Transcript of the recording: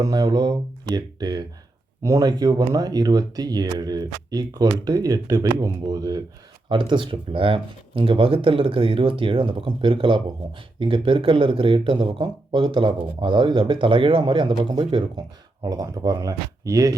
பண்ணால் எவ்வளோ? 8. 3 கியூப் பண்ணால் 27 ஈக்குவல் டு 8/9. அடுத்த ஸ்டெப்பில் இங்கே வகுத்தலில் இருக்கிற 27 அந்த பக்கம் பெருக்கலாக போகும். இங்கே பெருக்கல்ல இருக்கிற 8 அந்த பக்கம் வகுத்தலாக போகும். அதாவது இது அப்படியே தலைகீழாக மாதிரி அந்த பக்கம் போய் பெருக்கும். அவ்வளோதான். இப்போ பாருங்களேன், ஏ.